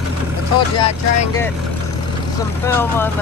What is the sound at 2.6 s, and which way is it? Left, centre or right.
Speech, centre.